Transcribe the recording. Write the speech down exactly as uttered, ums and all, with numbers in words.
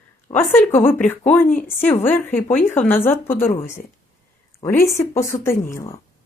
Василько випріг коні, сів верхи і поїхав назад по дорозі. В лісі посутеніло.